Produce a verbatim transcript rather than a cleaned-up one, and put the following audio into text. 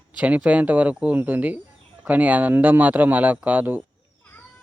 చనిపోయేంత వరకు ఉంటుంది. కానీ ఆ అందం మాత్రం అలా కాదు.